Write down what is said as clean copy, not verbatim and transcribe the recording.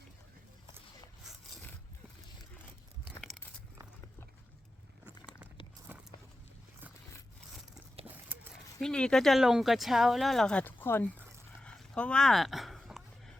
พี่นีก็จะลงกระเช้าแล้วเหรอค่ะทุกคน เพราะว่า